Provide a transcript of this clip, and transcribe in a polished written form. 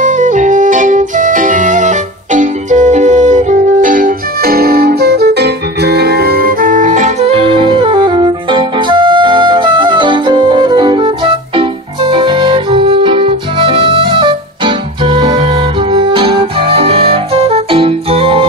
(no speech)